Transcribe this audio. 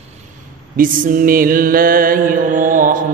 بسم الله.